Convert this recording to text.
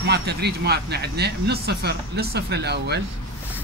مال التدريج مالتنا عندنا من الصفر للصفر الأول.